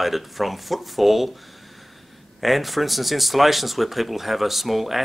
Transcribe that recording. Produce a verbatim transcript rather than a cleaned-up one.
From footfall and, for instance, installations where people have a small